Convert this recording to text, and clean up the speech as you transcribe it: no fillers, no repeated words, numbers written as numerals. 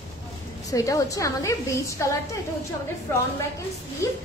So এটা হচ্ছে আমাদের বেজ কালারটা, এটা হচ্ছে আমাদের front, back and sleeve.